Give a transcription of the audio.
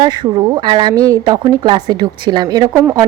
শুরু আর আমি তখনই ক্লাসে ঢুকছিলাম। এরকম।